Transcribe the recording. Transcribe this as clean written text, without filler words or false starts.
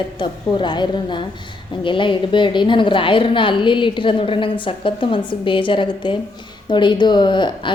ತಪ್ಪು, ರಾಯರನ್ನ ಹಂಗೆಲ್ಲ ಇಡಬೇಡಿ. ನನಗೆ ರಾಯರನ್ನ ಅಲ್ಲಿ ಇಲ್ಲಿ ಇಟ್ಟಿರೋದು ನೋಡ್ರಿ, ನಂಗೆ ಸಖತ್ತು ಮನ್ಸಿಗೆ ಬೇಜಾರಾಗುತ್ತೆ ನೋಡಿ ಇದು.